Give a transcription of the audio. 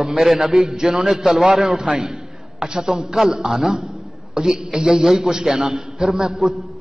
मेरे नबी जिन्होंने तलवारें उठाई, अच्छा तुम कल आना और यही कुछ कहना, फिर मैं कुछ।